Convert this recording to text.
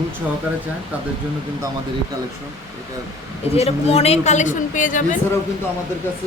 সহকারে চান তাদের জন্য কিন্তু আমাদের এই কালেকশন। এটা এই যে এরকম অনেক কালেকশন পেয়ে যাবেন। এছাড়াও কিন্তু আমাদের কাছে।